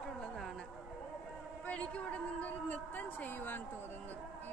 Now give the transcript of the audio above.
ഉള്ളതാണ്. അപ്പൊ എനിക്കിവിടെ നിന്നൊരു നൃത്തം ചെയ്യുവാൻ തോന്നുന്നു.